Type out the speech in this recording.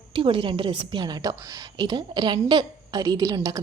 അടിപൊളി രണ്ട് റെസിപ്പിയാണ് കേട്ടോ. ഇത് രണ്ട് രീതിയിലുണ്ടാക്കുന്ന.